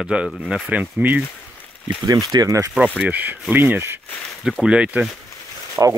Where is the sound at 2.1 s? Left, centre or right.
Right.